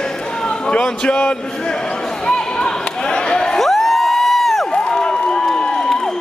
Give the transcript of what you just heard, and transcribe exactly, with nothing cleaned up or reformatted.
John, John!